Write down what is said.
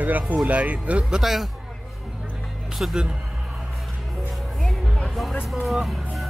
Ganda ng kulay. Doon tayo. So dun. Compress po.